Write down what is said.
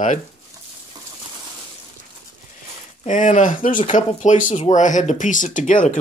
And there's a couple places where I had to piece it together because